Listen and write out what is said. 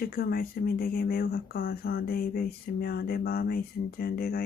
그 말씀이 네게 매우 가까워서 네 입에 있으며 네 마음에 있은즉 네가.